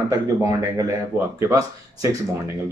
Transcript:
तक जो bond angle है वो आपके पास 6 बॉन्ड एंगल।